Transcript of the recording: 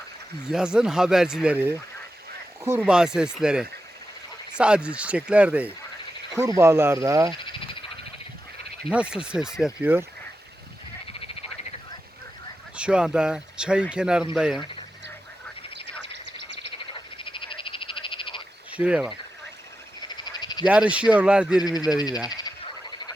Yazın habercileri, kurbağa sesleri. Sadece çiçekler değil. Kurbağalar da nasıl ses yapıyor? Şu anda çayın kenarındayım. Şuraya bak. Yarışıyorlar birbirleriyle.